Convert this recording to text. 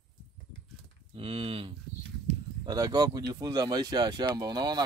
Natakiwa kujifunza maisha ya shamba. Unaona.